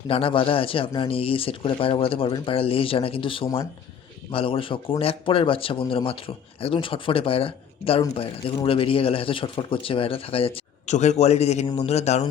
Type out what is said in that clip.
ডানা বাঁধা আছে, আপনারা নিয়ে গিয়ে সেট করে পায়রা ওড়াতে পারবেন। পায়রা লেজ ডানা কিন্তু সমান, ভালো করে শখ করুন। এক পরের বাচ্চা বন্ধুরা মাত্র, একদম ছটফটে পায়রা, দারুণ পায়রা। দেখুন উড়ে বেরিয়ে গেল, এত ছটফট করছে পায়রা, থাকা যাচ্ছে। চোখের কোয়ালিটি দেখে নিন বন্ধুরা, দারুণ।